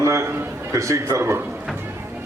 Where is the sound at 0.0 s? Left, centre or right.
Right.